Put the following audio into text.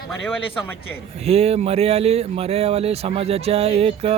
मरेवाले समाजचे आहेत. हे मरेवाले समाजाच्या एक.